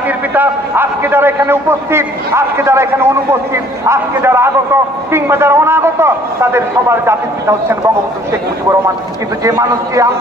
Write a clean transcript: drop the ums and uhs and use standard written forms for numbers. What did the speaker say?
পিতা আজকে যারা এখানে উপস্থিত, আজকে যারা এখানে অনুপস্থিত, আজকে যারা আগত কিংবা যারা অনাগত, তাদের সবার জাতির পিতা হচ্ছেন বঙ্গবন্ধু শেখ মুজিবুর রহমান। কিন্তু যে মানুষটি